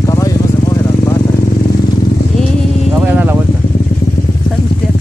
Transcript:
Caballo no se moje las patas. Ya voy a dar la vuelta.